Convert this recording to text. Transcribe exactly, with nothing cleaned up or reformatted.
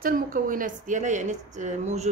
حتى المكونات ديالها يعني موجود.